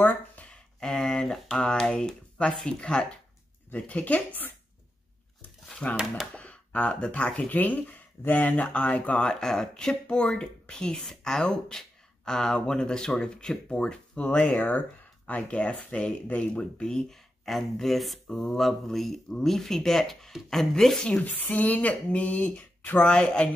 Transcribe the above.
And I fussy cut the tickets from the packaging. Then I got a chipboard piece out, one of the sort of chipboard flare, I guess they would be, and this lovely leafy bit. And this you've seen me try and